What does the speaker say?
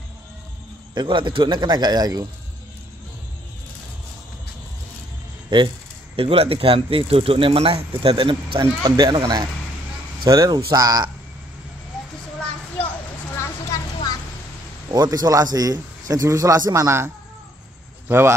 Iku lek tidukne kena gak ya iku? Iku lek diganti dudukne meneh didadekne pendek no kena. Jare rusak. Ya diisolasi yo, isolasi kan kuat. Oh, diisolasi. Sing diisolasi mana? Bawah.